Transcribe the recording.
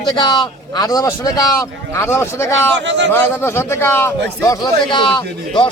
টাকা, 8,500 টাকা, 8,500 টাকা, 9,000, 10,000 টাকা, 10,000 টাকা, 10।